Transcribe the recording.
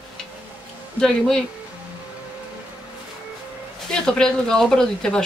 Dragi moji, eto predloga, obradujte vaš